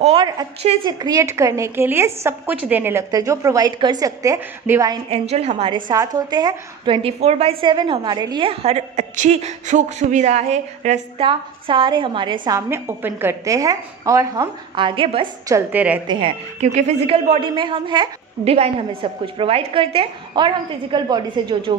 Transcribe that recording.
और अच्छे से क्रिएट करने के लिए सब कुछ देने लगते हैं जो प्रोवाइड कर सकते हैं। डिवाइन एंजल हमारे साथ होते हैं 24/7, हमारे लिए हर अच्छी सुख सुविधा है, रास्ता सारे हमारे सामने ओपन करते हैं और हम आगे बस चलते रहते हैं, क्योंकि फिजिकल बॉडी में हम हैं, डिवाइन हमें सब कुछ प्रोवाइड करते हैं और हम फिजिकल बॉडी से जो जो।